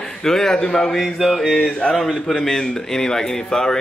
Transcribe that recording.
The way I do my wings though is I don't really put them in any flour or